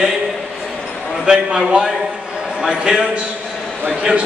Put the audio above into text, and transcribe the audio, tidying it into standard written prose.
I want to thank my wife, my kids. My kids.